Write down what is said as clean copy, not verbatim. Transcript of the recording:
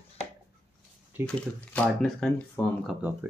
ठीक है, तो पार्टनर्स का नहीं, फर्म का प्रॉफिट।